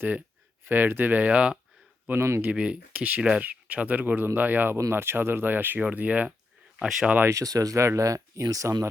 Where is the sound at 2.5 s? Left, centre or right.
Centre.